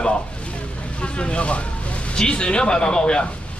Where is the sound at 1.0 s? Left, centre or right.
Left.